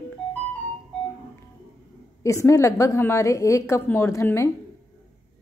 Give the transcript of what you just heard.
इसमें लगभग हमारे 1 कप मोरधन में।